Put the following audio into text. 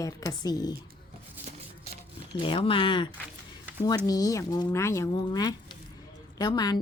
8 กับ 4 แล้วมา งวดนี้อย่างงงนะ อย่างงงนะ แล้วมา